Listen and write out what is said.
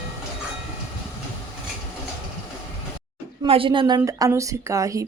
माझी नणंद अनुसिका ही.